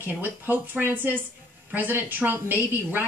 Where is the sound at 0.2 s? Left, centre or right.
Right.